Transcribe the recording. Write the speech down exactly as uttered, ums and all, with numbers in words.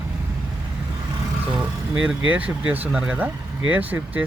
So మీరు gear shift చేస్తున్నారు కదా, గేర్ షిఫ్ట్.